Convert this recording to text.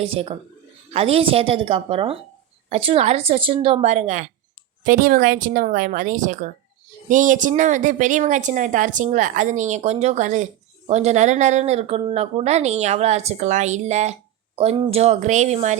சேர்க்கணும். அதையும் சேர்த்ததுக்கப்புறம் அரைச்சி வச்சுருந்தோம் பாருங்கள், பெரிய வெங்காயம் சின்ன வெங்காயம், அதையும் சேர்க்கணும். நீங்கள் சின்ன இது பெரிய வெங்காயம் சின்ன வெங்காயத்தை அரைச்சிங்களா, அது நீங்கள் கொஞ்சம் நறு நறுன்னு இருக்கணுன்னா கூட நீங்கள் அவ்வளோ அரைச்சிக்கலாம். இல்லை கொஞ்சம் கிரேவி மாதிரி.